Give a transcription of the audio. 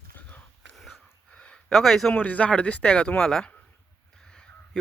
काही समोरची झाड दिसतंय का तुम्हाला?